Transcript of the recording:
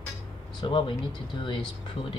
So what we need to do is put